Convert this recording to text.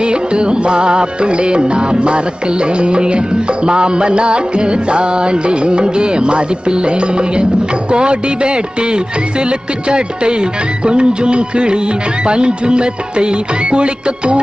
வீட்டு மாப்பிள்ளை நான் மறக்கலையே, மாமனார்க்கு தாண்டி இங்கே மதிப்பில்லையே. கோடி வேட்டி சிலுக்கு சட்டை கொஞ்சும் கிளி பஞ்சு மெத்தை குளிக்க.